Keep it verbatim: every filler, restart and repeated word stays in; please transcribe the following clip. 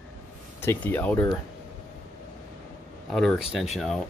Take the outer, outer extension out.